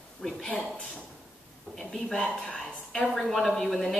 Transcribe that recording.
Repent and be baptized, every one of you, in the name